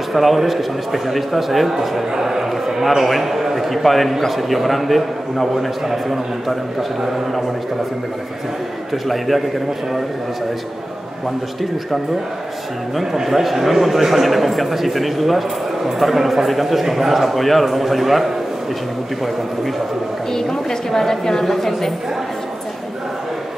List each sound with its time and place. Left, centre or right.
0.1 s a man's voice: centre
8.9 s a man's voice: centre
13.0 s a man's voice: centre
20.3 s a woman's voice: centre